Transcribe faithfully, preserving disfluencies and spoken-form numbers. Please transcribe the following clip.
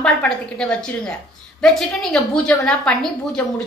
அம்பாள் படத்துக்கிட்ட வச்சிருங்க. வச்சுட்டு நீங்கள் பூஜைலாம் பண்ணி பூஜை முடிச்சு.